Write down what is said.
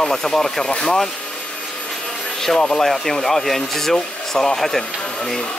الله تبارك الرحمن. الشباب الله يعطيهم العافية، انجزوا صراحة يعني.